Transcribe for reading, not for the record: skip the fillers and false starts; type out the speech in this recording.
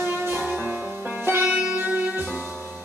(no speech)